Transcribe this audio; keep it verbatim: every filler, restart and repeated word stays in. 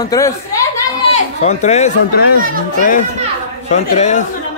Son tres. Son tres, son tres, son tres, son tres.